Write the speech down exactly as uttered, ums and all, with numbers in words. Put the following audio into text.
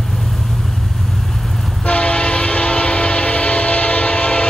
(no speech)